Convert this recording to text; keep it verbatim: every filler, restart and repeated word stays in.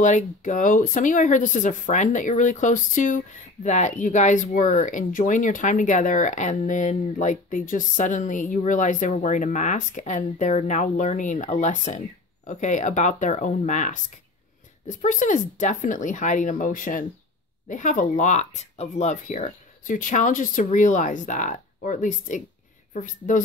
Let it go. Some of you, I heard this is a friend that you're really close to, that you guys were enjoying your time together, and then like they just suddenly, you realize they were wearing a mask and they're now learning a lesson, okay, about their own mask. This person is definitely hiding emotion. They have a lot of love here. So your challenge is to realize that, or at least it, for those